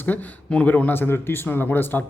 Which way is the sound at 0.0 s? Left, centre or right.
Left.